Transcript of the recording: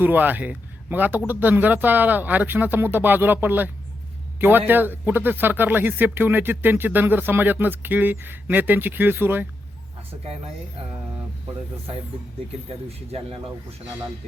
सुरू आहे. मग आता कुठं धनगराचा आरक्षणाचा मुद्दा बाजूला पडलाय किंवा त्या कुठं ते सरकारला ही सेफ ठेवण्याची त्यांची धनगर समाजातनंच खिळी, नेत्यांची खिळी सुरू आहे? असं काय नाही. पडळकर साहेब देखील त्या दिवशी जालन्याला उपोषणाला आलते.